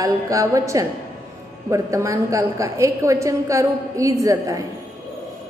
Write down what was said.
का वचन, वर्तमान काल का एक वचन का रूप इज आता है।